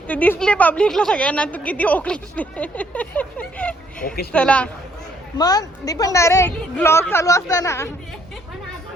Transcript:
ते दिसले पब्लिकला सगळ्यांना तू किती ओकलीस ते. चला मग, ती पण डायरेक्ट ब्लॉग चालू असताना.